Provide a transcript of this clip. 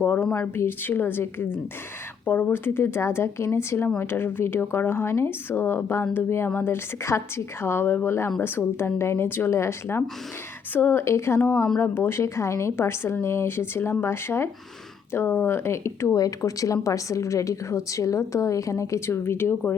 গরম আর ভিড় ছিল যে পরবর্তীতে যা যা কিনেছিলাম ওইটার ভিডিও করা হয়নি। সো বান্ধবী আমাদের খাচ্ছি খাওয়াবে বলে আমরা সুলতান ডাইনে চলে আসলাম। সো এখানেও আমরা বসে খাইনি, পার্সেল নিয়ে এসেছিলাম বাসায়। তো একটু ওয়েট করছিলাম, পার্সেল রেডি হচ্ছিল। তো এখানে কিছু ভিডিও করে।